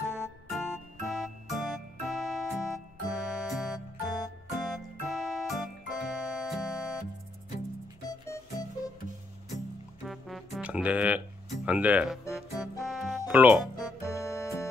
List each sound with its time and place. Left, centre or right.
0.1 s music: centre
8.1 s music: centre
10.0 s music: centre